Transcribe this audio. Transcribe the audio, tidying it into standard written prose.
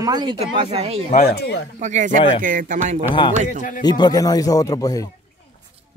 Y que pase a ella. Vaya. Para que sepa que está mal envuelto. ¿Y por qué no hizo otro, pues ella?